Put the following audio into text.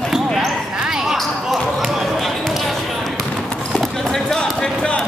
Oh, that was nice. Take time, take time.